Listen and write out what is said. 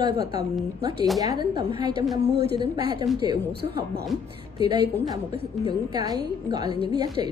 Rơi vào tầm, nó trị giá đến tầm 250 cho đến 300 triệu một suất học bổng. Thì đây cũng là một cái những cái gọi là những cái giá trị.